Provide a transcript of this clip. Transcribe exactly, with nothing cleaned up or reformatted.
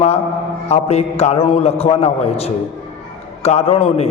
આપણે કારણો લખવાના હોય છે. કારણોને.